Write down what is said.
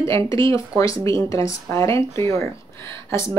And three, of course, being transparent to your husband.